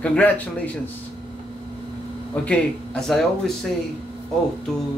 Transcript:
Congratulations. Okay, as I always say, oh, to